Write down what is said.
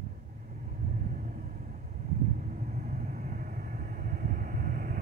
(no speech)